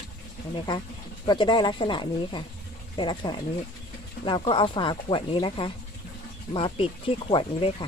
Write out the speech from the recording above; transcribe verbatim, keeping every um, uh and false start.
เห็นไหมคะ ก็จะได้ลักษณะนี้ค่ะ ได้ลักษณะนี้ เราก็เอาฝาขวดนี้นะคะ มาปิดที่ขวดนี้เลยค่ะ